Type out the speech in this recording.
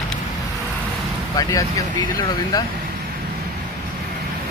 Party আজকে দিয়ে দিল রবীন্দা।